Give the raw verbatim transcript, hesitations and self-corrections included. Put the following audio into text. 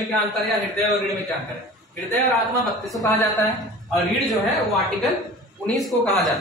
क्या अंतर है या हृदय और रीढ़ में क्या अंतर है। हृदय और आत्मा बत्तीस को कहा जाता है और रीढ़ जो है वो आर्टिकल उन्नीस को कहा जाता है।